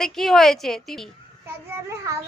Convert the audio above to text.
কি হয়েছে তুই? তাহলে আমি।